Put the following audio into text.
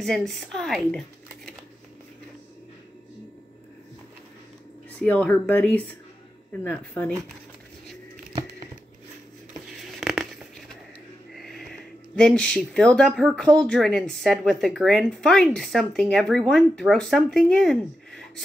Inside. See all her buddies? Isn't that funny? Then she filled up her cauldron and said with a grin, "Find something, everyone, throw something in."